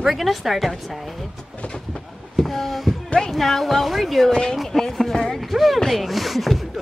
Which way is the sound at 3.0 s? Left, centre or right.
Left.